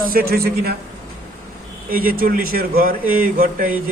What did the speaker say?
Set হয়েছে কিনা। এই যে 40-এর ঘর, এই ঘরটা এই যে।